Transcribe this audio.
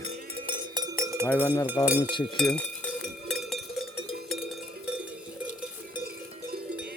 Hayvanlar karnı çekiyor.